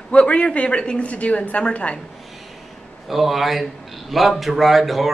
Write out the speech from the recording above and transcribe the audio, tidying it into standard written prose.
What were your favorite things to do in summertime? Oh, I loved to ride the horse.